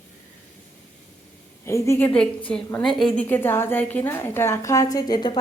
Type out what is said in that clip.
এইদিকে দেখছে, মানে এইদিকে যাওয়া যায় কিনা, এটা রাখা আছে, যেতে।